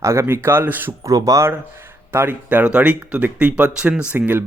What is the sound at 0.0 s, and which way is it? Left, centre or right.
Speech, right.